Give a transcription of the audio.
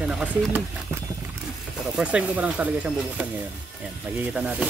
Nakasil. Pero first time ko pa lang talaga siyang bubuksan ngayon. Ayan, makikita natin.